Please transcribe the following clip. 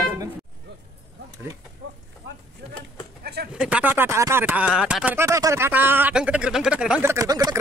Tata, tata, tata, tata.